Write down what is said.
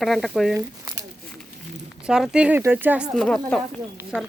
అక్కడంట కొయ్యండి. సొరతీగ ఇటు వచ్చేస్తుంది మొత్తం. సొర.